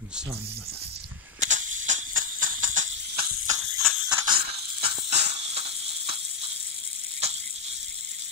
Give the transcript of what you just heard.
Sun, but.